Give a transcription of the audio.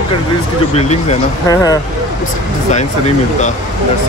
Countries की जो buildings है ना, उस डिज़ाइन से नहीं मिलता।